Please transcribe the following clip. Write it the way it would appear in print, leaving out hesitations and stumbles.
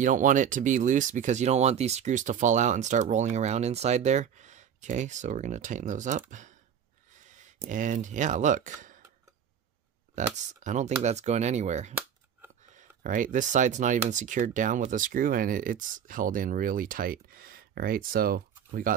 You don't want it to be loose because you don't want these screws to fall out and start rolling around inside there. Okay, so we're going to tighten those up. And yeah, look. I don't think that's going anywhere. All right, this side's not even secured down with a screw and it's held in really tight. All right, so we got